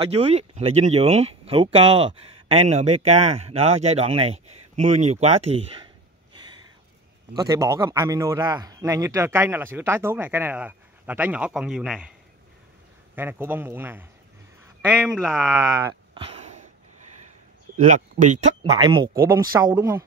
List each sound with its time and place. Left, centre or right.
0.0 s speech: right
7.3 s a man's voice: centre
13.1 s a man's voice: centre
15.6 s a sound: centre
17.8 s a man's voice: right; by 20.1 s centre